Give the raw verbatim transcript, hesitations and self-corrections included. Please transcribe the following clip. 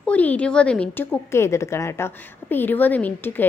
ഒരു ഇരുപത് minute cook ചെയ്തെടുക്കണം കേട്ടോ. അപ്പോൾ ഇരുപത് മിനിറ്റ്.